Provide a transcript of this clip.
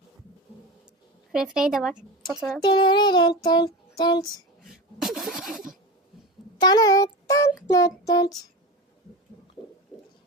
Refrey'e de bak. Fotoğraf. Dın dın dın. Dın dın dın.